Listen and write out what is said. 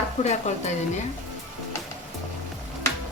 ಪುಡಿ ಹಾಕ್ಕೊಳ್ತಾ ಇದ್ದೀನಿ.